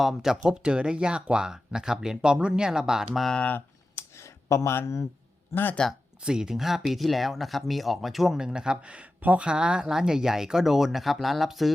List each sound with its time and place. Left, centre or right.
0.0 s speech: centre
3.9 s a sound: left
5.5 s speech: left
6.2 s speech: centre